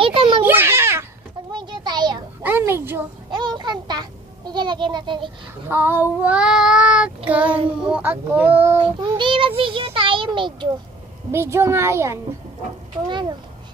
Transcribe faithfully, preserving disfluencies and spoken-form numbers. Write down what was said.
Ito, mag Yeah! Mag-medyo tayo. Ay, medyo. Yung kanta, ilalagay natin. Hawakan mo ako. Hindi, mag-video tayo medyo. Video nga yan. Kung ano.